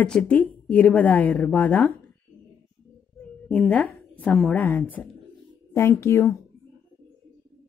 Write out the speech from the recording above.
1,20,000 ரூபாய் தான் இந்த சம்மோட answer. Thank you.